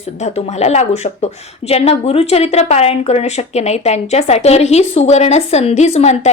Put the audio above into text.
सुद्धा तुम्हाला लागू शकतो. ज्यांना गुरुचरित्र पारायण करणं शक्य नाही त्यांच्यासाठी तर ही सुवर्ण संधीच म्हणता.